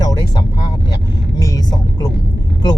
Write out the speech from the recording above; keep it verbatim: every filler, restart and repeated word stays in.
เราได้สัมภาษณ์เนี่ยมี สอง กลุ่ม กลุ่ม